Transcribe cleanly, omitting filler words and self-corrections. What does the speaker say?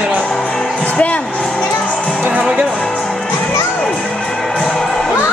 Spam. Wait, how do I get them? I don't know.